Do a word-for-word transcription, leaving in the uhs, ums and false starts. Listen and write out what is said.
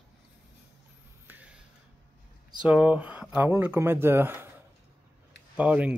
So I will recommend uh, powering.